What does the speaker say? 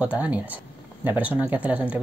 J. Daniels, la persona que hace las entrevistas.